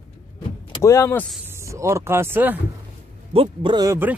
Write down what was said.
Qo'yamiz orqasi. Bu birinchi.